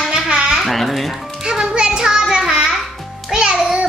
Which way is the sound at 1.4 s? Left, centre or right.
Centre.